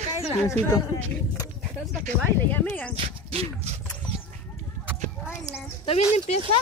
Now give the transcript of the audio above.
Besito. Tanto que baile ya, Megan. Hola. ¿Está bien empieza?